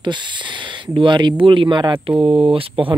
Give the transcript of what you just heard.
2.500 pohon.